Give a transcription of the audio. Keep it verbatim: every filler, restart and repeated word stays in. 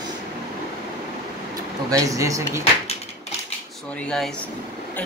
तो गाइस जैसे कि सॉरी गाइस।